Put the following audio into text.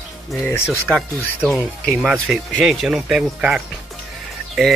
Seus cactos estão queimados, feios. Gente, eu não pego cacto.